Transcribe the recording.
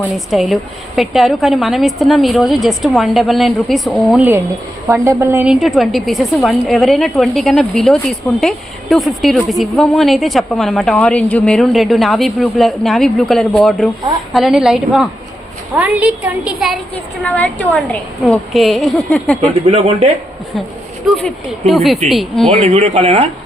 Style పెట్టారు. కానీ మనం ఇస్తున్నాం ఈరోజు just ₹199 only అండి. 199 into 20 pieces. One ఎవరైనా 20 కన్నా బిలో తీసుకుంటే ₹250. ఇవ్వము అని అయితే చెప్పమన్నమాట. Orange, maroon red, navy blue colour border, అలానే light. Only 20 saris తీసుకున్న వాళ్ళు 200. ఓకే. 20 బిలో కొంటే? 250. 250. Only video కాలేనా?